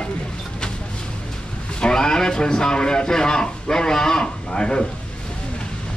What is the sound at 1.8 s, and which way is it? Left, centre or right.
A man's voice, centre.